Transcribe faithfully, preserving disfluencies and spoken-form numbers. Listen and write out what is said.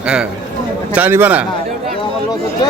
হ্যাঁ, চা নিবা না? আমার লস হচ্ছে।